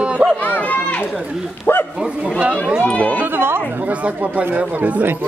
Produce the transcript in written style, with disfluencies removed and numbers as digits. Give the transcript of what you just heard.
Tudo bom? Tudo bom? Conversar com o Papai Noel. Tudo bem.